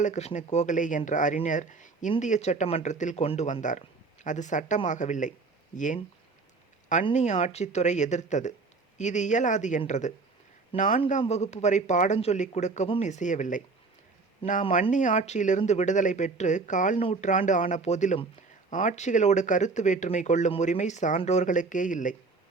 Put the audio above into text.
கோபாலகிருஷ்ண கோகலே என்ற அறிஞர் இந்திய சட்டமன்றத்தில் கொண்டு வந்தார். அது சட்டமாகவில்லை. ஏன்? அந்நிய ஆட்சித்துறை எதிர்த்தது. இது இயலாது என்றது. 4ஆம் வகுப்பு வரை பாடம் சொல்லிக் கொடுக்கவும் இசையவில்லை. நாம் அந்நிய ஆட்சியிலிருந்து விடுதலை பெற்று கால் நூற்றாண்டு ஆன போதிலும் ஆட்சிகளோடு கருத்து வேற்றுமை கொள்ளும் உரிமை சான்றோர்களுக்கே இல்லை.